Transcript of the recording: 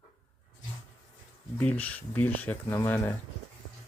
Більш, як на мене,